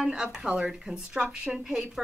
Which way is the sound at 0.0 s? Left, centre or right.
Centre.